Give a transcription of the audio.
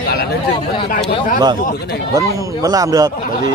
Vâng, vẫn làm được bởi vì.